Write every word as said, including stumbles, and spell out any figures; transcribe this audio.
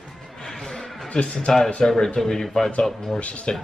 Just to tide us over until we can find something more sustainable.